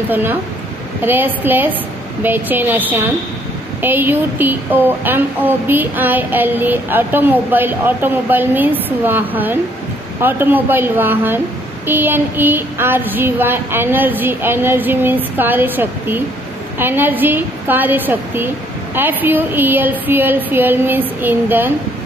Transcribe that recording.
होना। रेस्टलेस बेचैन, अशांत। AUTOMOBILE automobile, automobile means वाहन, ऑटोमोबाइल वाहन। ENERGY energy, energy means कार्यशक्ति, energy कार्यशक्ति। FUEL fuel, fuel means ईंधन।